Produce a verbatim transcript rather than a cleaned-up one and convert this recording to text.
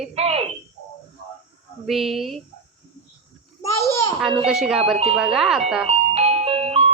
बी. अनु कशी घाबरती बघा आता.